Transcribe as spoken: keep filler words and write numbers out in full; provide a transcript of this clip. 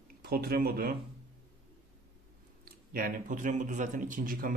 Portre modu. Yani portre modu zaten ikinci kamera.